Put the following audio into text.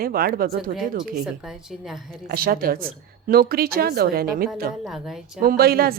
वाट बघत होते सगळ्यांची दोघेही. सकाळची न्याहारी अशातच झाल्यावर नोकरीच्या आणि दौऱ्यानिमित्त स्वयंपाकाला लागायच्या मुंबईला. आधी.